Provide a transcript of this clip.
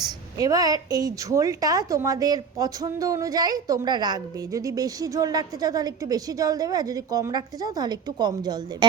এবার এই ঝোলটা তোমাদের পছন্দ অনুযায়ী তোমরা রাখবে। যদি বেশি ঝোল রাখতে চাও তাহলে একটু বেশি জল দেবে, আর যদি কম রাখতে চাও তাহলে একটু কম জল দেবে।